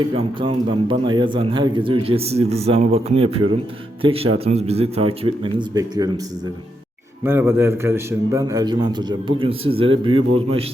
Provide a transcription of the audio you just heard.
Telegram kanalından bana yazan herkese ücretsiz yıldızname bakımı yapıyorum. Tek şartımız bizi takip etmeniz, bekliyorum sizleri. Merhaba değerli kardeşlerim, ben Ercüment Hoca. Bugün sizlere büyü bozma işlemi